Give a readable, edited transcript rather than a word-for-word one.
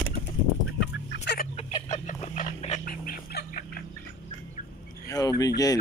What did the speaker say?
Ya bir gel.